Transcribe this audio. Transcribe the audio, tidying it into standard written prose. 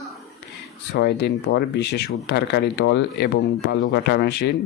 6 দিন পর বিশেষ উদ্ধারকারী দল এবং বালু কাটা মেশিন।